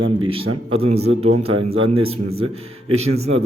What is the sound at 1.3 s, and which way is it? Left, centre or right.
Speech, right.